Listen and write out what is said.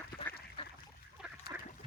(no speech)